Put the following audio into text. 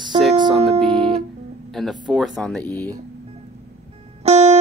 Sixth on the B, and the fourth on the E.